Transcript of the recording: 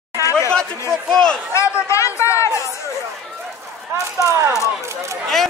We're about to propose. Amber! Amber!